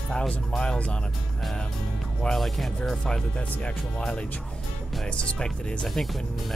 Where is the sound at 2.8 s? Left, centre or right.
Centre.